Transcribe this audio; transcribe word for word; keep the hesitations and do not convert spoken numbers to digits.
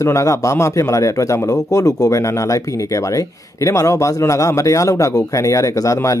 လိုနာကဘာမှဖြစ်မလာတဲ့အတွက်ကြောင့်မလို့ကိုလူကိုပဲနာနာလိုက်ဖိနေခဲ့ပါတယ်။ဒီနေ့မှာတော့ဘာစီလိုနာကမတရားလောက်တာကိုခံနေရတဲ့ကစားသမား